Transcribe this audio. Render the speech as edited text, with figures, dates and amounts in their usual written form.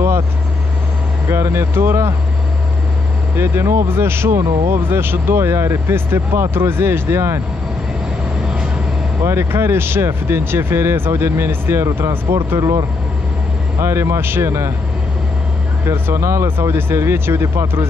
Luat garnitura e din 81, 82, are peste 40 de ani. Oare care șef din CFR sau din Ministerul Transporturilor are mașină personală sau de serviciu de 40?